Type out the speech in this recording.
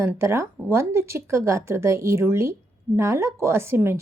ನಂತರ ಒಂದು ಚಿಕ್ಕ ಗಾತ್ರದ ಈರುಳ್ಳಿ, 4 ಹಸಿಮೆಣಸಿನ.